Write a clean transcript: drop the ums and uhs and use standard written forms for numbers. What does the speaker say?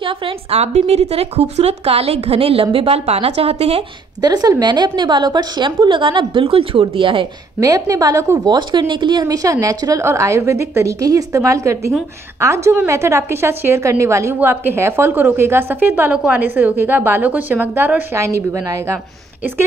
क्या फ्रेंड्स, आप भी मेरी तरह खूबसूरत काले घने लंबे बाल पाना चाहते हैं? दरअसल मैंने अपने बालों पर शैम्पू लगाना बिल्कुल छोड़ दिया है। मैं अपने बालों को वॉश करने के लिए हमेशा नेचुरल और आयुर्वेदिक तरीके ही इस्तेमाल करती हूँ। आज जो मैं मेथड आपके साथ शेयर करने वाली हूँ वो आपके हेयर फॉल को रोकेगा, सफ़ेद बालों को आने से रोकेगा, बालों को चमकदार और शाइनी भी बनाएगा। इसके